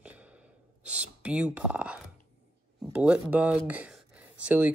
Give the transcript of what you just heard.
Spewpa, Blipbug, Silly.